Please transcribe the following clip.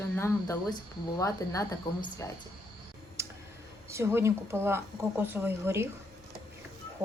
Нам вдалося побувати на такому святі. Сьогодні купила кокосовий горіх.